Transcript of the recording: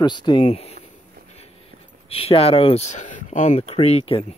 Interesting shadows on the creek and